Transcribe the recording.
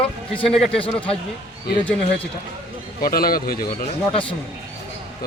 পিছনে গিয়ে স্টেশনে থাকবি, এর জন্য হয়েছে এটা। কটা নাগাদ হয়েছে ঘটনা? 9টার সময়। তো।